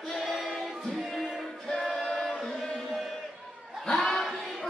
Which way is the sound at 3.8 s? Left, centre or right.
Centre.